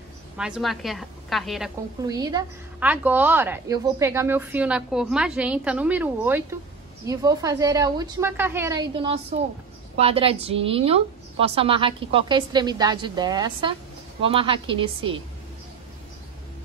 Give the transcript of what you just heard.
Mais uma carreira concluída. Agora, eu vou pegar meu fio na cor magenta, número 8, e vou fazer a última carreira aí do nosso quadradinho. Posso amarrar aqui qualquer extremidade dessa. Vou amarrar aqui nesse